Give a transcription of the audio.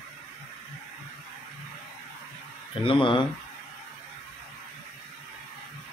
என்னம்மா?